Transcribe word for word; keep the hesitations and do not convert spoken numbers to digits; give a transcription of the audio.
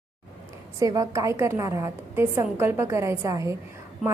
सेवा काय करणार आहात ते संकल्प करायचा आहे.